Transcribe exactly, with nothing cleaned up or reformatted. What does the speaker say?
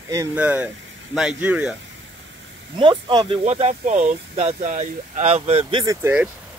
In uh, Nigeria. Most of the waterfalls that I have uh, visited.